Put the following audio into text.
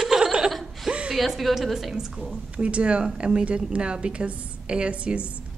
But yes, we go to the same school. We do, and we didn't know because ASU's